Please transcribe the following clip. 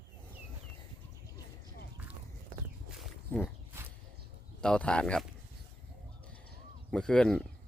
เตาถ่านครับ เมื่อคืน